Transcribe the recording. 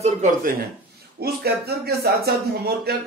करते हैं। उस कैप्चर के साथ साथ हम और क्या